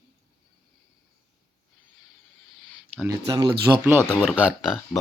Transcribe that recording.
आणि चांगला झोपला होता बरं का आत्ता.